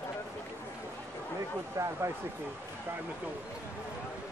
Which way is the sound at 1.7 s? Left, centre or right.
Right.